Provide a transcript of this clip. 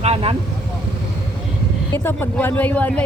Kanan? Ito, pag one way, one way.